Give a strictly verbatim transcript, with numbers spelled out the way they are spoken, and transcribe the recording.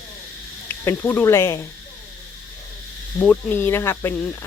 เป็นผู้ดูแล บูธนี้นะคะ เป็น